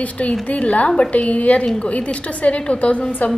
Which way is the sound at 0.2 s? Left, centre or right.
Left.